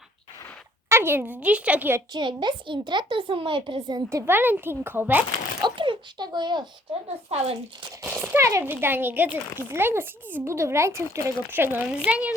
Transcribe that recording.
A więc dziś taki odcinek bez intra, to są moje prezenty walentynkowe. Oprócz tego jeszcze dostałem stare wydanie gazetki z Lego City z budowlańcem, którego przegląd za